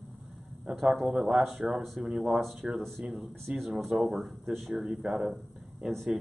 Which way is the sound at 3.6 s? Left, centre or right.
Centre.